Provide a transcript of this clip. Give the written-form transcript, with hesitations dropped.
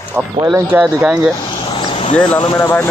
अब पहले क्या है दिखाएंगे। ये लालू मेरा भाई।